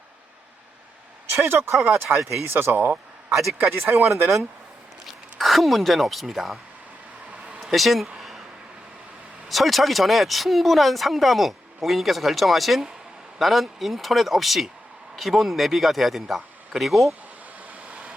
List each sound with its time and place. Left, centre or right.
1.4 s speech: right
5.0 s speech: centre
7.6 s a sound: centre
9.5 s speech: centre